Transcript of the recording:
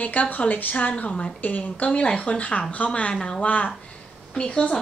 Makeup Collection ของมัดเองก็มีหลายคนถามเข้ามานะว่า มีเครื่องสำ